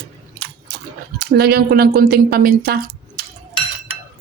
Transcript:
Lagyan ko ng kunting paminta.